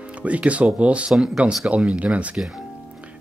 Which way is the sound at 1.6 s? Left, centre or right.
Right.